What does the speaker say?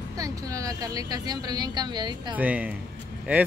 Tan chula la Carlita, siempre bien cambiadita. Sí. Es